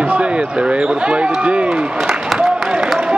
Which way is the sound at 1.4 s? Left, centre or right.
Right.